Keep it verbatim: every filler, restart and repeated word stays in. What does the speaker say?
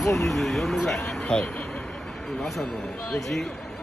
もうにじゅうよんどぐらい。はい。今朝のごじ。